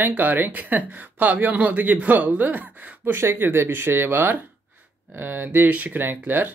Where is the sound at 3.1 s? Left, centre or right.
Right.